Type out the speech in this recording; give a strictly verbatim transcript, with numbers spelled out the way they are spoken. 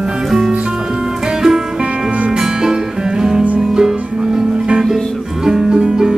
(no speech)